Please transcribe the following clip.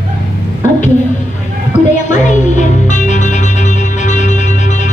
Oke. Kuda yang mana ini ya?